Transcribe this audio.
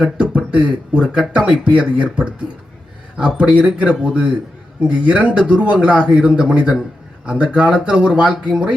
கட்டுப்பட்டு ஒரு கட்டமைப்பை அதை ஏற்படுத்தியது. அப்படி இருக்கிற போது இங்கு இரண்டு துருவங்களாக இருந்த மனிதன் அந்த காலத்தில் ஒரு வாழ்க்கை முறை.